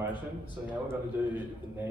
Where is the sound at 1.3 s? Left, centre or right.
Centre.